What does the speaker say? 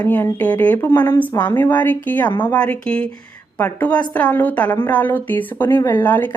అని అంటే రేపు మనం స్వామివారికి అమ్మవారికి పట్టు వస్త్రాలు తలంబ్రాలు తీసుకుని వెళ్ళాలి.